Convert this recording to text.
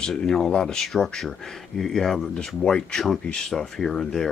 You know, a lot of structure. You have this white chunky stuff here and there.